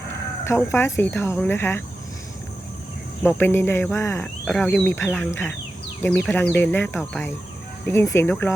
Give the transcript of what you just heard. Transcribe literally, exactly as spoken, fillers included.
ท้องฟ้าสีทองนะคะ บอกเป็นในๆว่าเรายังมีพลังค่ะ ยังมีพลังเดินหน้าต่อไป ได้ยินเสียงนกร้อง